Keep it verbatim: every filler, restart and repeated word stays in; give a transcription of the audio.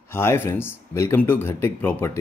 Hi friends, welcome to Ghartech Property.